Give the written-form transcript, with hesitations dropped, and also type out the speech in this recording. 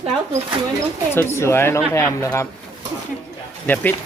สาวสุดสวยน้องเพม สุดสวยน้องแพมนะครับ เดี๋ยวปิด